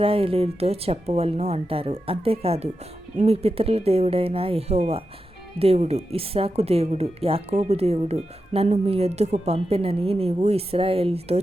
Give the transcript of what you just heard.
ఇశ్రాయేలీయులతో చెప్పవలెను అంటారు. అంతేకాదు, మీ పితరుల దేవుడైన యెహోవా దేవుడు, ఇస్సాకు దేవుడు, యాకోబు దేవుడు నన్ను మీ యొద్దకు పంపెనని నీవు ఇశ్రాయేలీయులతో.